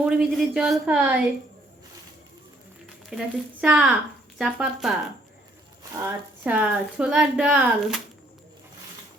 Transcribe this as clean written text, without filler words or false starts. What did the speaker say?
মুড়ি মিচড়ি জল খায়। এটা হচ্ছে চা, চা পাতা। আচ্ছা, ছোলার ডাল।